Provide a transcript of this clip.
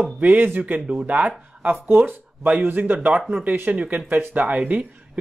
Ways you can do that. Of course, by using the dot notation, you can fetch the ID.